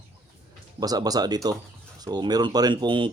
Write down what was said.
Basa-basa dito. So meron pa rin pong